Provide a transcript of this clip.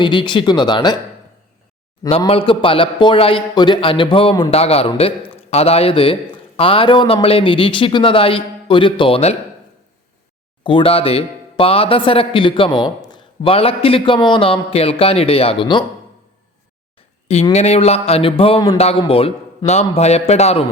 നിരീക്ഷിക്കുന്നതാണ്. നമ്മൾക്ക് പലപ്പോഴായി ഒരു അനുഭവമുണ്ടാകാറുണ്ട്. അതായത് ആരോ നമ്മളെ നിരീക്ഷിക്കുന്നതായി ഒരു തോന്നൽ. കൂടാതെ പാദസരക്കിലുക്കമോ വളക്കിലുക്കമോ നാം കേൾക്കാനിടയാകുന്നു. ഇങ്ങനെയുള്ള അനുഭവമുണ്ടാകുമ്പോൾ നാം ഭയപ്പെടാറുമുണ്ട്.